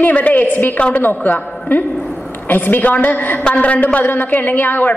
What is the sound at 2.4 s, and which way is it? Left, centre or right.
A woman's voice, left.